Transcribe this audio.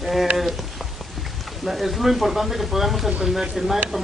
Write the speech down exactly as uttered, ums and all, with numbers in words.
Eh, la- es lo importante que podemos entender, que nadie tomó.